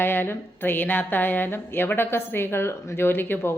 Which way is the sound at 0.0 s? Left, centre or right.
Left.